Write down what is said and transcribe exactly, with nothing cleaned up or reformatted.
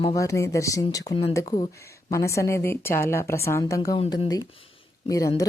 అమ్మవారిని దర్శించుకున్నందుకు మనసు అనేది చాలా ప్రశాంతంగా ఉంటుంది. మీరందరూ.